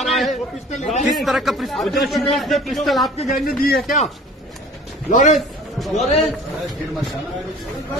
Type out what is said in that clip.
किस तरह का पिस्टल आपके गैंग ने दी है क्या? लॉरेंस।